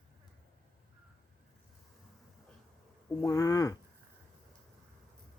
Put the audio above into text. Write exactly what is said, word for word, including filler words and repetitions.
Uma.